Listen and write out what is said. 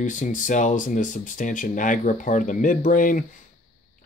Producing cells in the substantia nigra part of the midbrain.